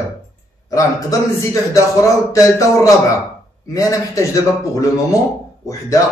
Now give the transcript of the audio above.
راه نقدر نزيد وحده أخرى والثالثة والرابعة، mais أنا محتاج دابا pour le moment وحده.